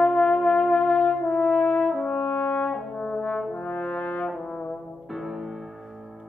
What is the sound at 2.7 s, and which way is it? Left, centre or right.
Brass instrument, left.